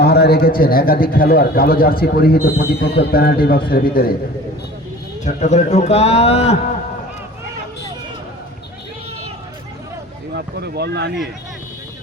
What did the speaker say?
পাহারা রেখেছেন একাধিক খেলোয়াড় কালো জার্সি পরিহিত প্রতিপক্ষ পেনাল্টি বক্সের ভিতরে। ছোট্ট করে টোকা। করে বল না নিয়ে।